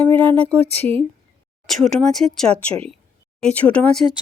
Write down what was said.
আমি রান্না করছি ছোটো মাছের চচ্চড়ি। এই ছোটো মাছের।